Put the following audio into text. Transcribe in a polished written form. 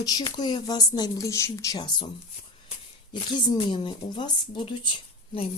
Очікує вас найближчим часом? Які зміни у вас будуть найближчим?